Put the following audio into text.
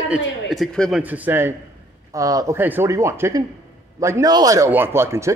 It's equivalent to saying, okay, so what do you want, chicken? Like, no, I don't want fucking chicken.